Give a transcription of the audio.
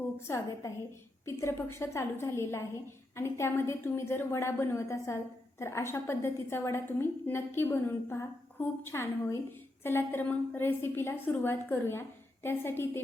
खूप स्वागत आहे. पितृपक्ष चालू झालेला आहे आणि त्यामध्ये तुम्ही जर वडा बनवत असाल तर अशा पद्धतीचा वडा तुम्ही नक्की बनवून पहा, खूप छान होईल. चला तर मग रेसिपीला सुरुवात करूया. त्यासाठी ते